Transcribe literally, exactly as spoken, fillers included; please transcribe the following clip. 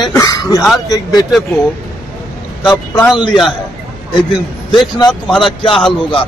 बिहार के एक बेटे को का प्राण लिया है, एक दिन देखना तुम्हारा क्या हाल होगा।